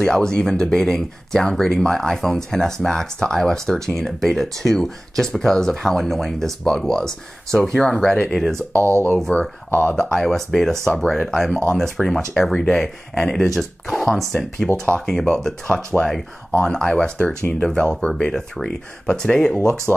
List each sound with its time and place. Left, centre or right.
0.0 s speech: centre
8.5 s speech: right
9.2 s speech: centre
10.1 s speech: centre